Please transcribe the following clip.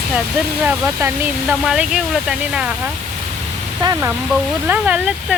சதுர்றாபா தண்ணி. இந்த மழைக்கே இவ்வளோ தண்ணினா தான் நம்ம ஊர்லாம் வெள்ளத்தை.